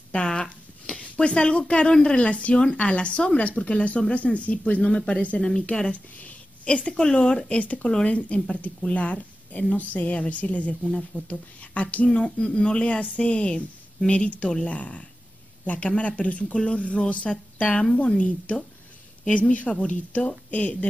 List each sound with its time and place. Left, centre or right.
0.1 s a sound: left
2.0 s a woman's voice: left
6.1 s a sound: left
6.9 s speech: centre
7.4 s a woman's voice: left
19.7 s a woman's voice: centre
20.1 s a woman's voice: left